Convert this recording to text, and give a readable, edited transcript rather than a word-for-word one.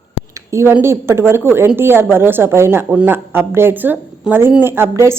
ఇవండి ఇప్పటి వరకు ఎన్టీఆర్ భరోసా పైన ఉన్న అప్డేట్స్. మరిన్ని అప్డేట్స్.